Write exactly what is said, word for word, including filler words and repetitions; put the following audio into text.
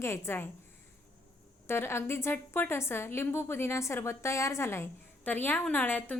घ्यायचं आहे. तर अगदी झटपट असं लिंबू पुदिना सरबत तयार झालं आहे. तर या उन्हाळ्यात तुम्ही.